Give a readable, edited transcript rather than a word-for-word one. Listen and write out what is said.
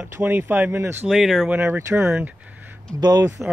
25 minutes later, when I returned, both